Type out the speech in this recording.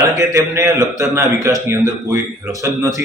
કારણ કે તેમને લખતરના વિકાસની અંદર કોઈ રસ જ નથી.